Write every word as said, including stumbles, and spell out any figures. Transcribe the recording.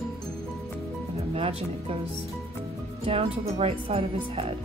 And imagine it goes down to the right side of his head.